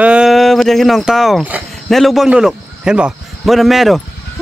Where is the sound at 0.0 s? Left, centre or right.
Centre.